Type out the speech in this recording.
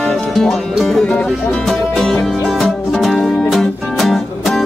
Люблю ее.